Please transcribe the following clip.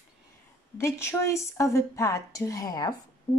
The choice of a pet to have.